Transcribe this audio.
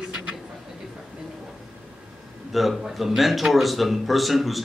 A different mentor. The mentor is the person who's